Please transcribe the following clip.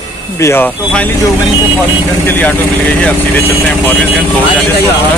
बिहार। तो फाइनली जोगबनी से फॉरबिसगंज के लिए ऑटो मिल गई है। अब सीधे चलते हैं फॉरबिसगंज। बहुत ज़्यादा।